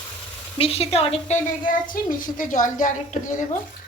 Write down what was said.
মিক্সিতে অনেকটাই লেগে আছে, মিক্সিতে জল দিয়ে আর একটু দিয়ে দেবো।